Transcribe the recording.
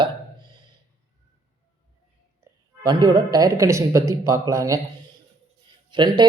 வண்டியோட tyre condition பற்றி பார்க்கலாங்க. Front tyre.